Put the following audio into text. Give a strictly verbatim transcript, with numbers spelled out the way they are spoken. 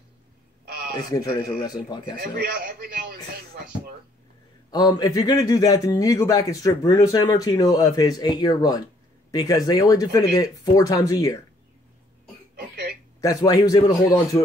Uh, It's going to turn into a wrestling podcast now. every, Uh, every now and then wrestler. Um, if you're going to do that, then you need to go back and strip Bruno Sammartino of his eight-year run, because they only defended Okay. it four times a year. Okay. That's why he was able to hold on to it.